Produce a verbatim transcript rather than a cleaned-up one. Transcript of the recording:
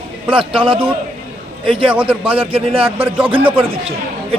Plus টানা দুধ, এই যে আমাদের বাজারকে নিলে একবারে জঘন্য করে দিচ্ছে।